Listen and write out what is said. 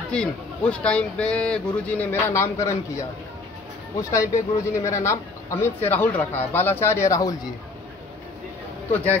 3 उस टाइम पे गुरुजी ने मेरा नामकरण किया। उस टाइम पे गुरुजी ने मेरा नाम अमित से राहुल रखा, बालाचार्य राहुल जी। तो जैसे।